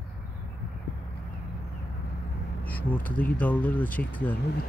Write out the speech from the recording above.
Şu ortadaki dalları da çektiler mi?